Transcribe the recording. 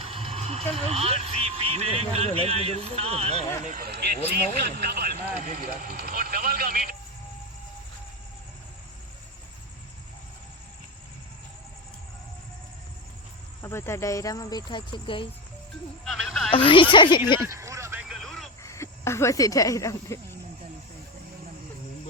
લાઈટની જરૂર ન પડે ને? નહીં પડે. હોલમાં હોય ને તો ભેગી રાખવી પડે. આ બધા ડાયરામાં બેઠા છે ગઈ. ચાલી ગઈ. આ બધી ડાયરામાં.